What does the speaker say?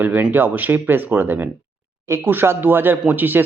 বেলটি অবশ্যই প্রেস করে দেবেন। 21/7/2025-এ।